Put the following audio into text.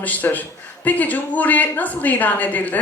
Peki Cumhuriyet nasıl ilan edildi?